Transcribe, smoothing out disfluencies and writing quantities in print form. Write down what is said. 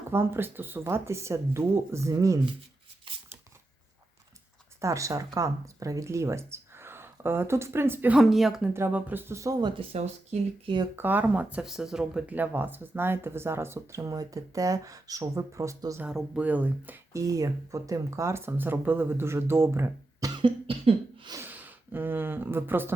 Вам пристосуватися до змін? Старший аркан, справедливість. Тут, в принципі, вам ніяк не треба пристосовуватися, оскільки карма це все зробить для вас. Ви знаєте, ви зараз отримуєте те, що ви просто заробили. І по тим картам заробили ви дуже добре. Ви просто